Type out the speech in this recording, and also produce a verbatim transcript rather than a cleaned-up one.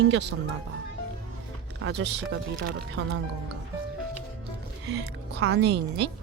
생겼었나 봐. 아저씨가 미라로 변한 건가 봐. 관에 있네?